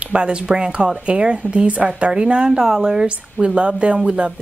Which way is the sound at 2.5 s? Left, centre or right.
Centre.